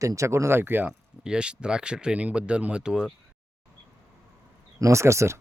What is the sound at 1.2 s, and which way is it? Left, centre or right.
Speech, centre.